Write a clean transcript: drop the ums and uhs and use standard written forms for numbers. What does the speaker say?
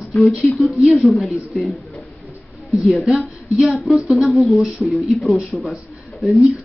Чи тут є журналісти? Є, да? Я просто наголошую і прошу вас, ніхто.